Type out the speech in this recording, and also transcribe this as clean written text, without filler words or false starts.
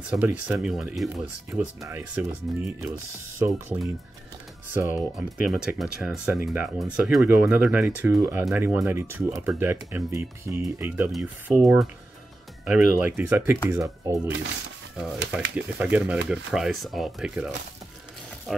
Somebody sent me one. It was nice. It was neat. It was so clean. So I'm gonna take my chance sending that one. So here we go. Another 92, 91, 92 Upper Deck MVP AW4. I really like these. I pick these up always. If I get them at a good price, I'll pick it up. All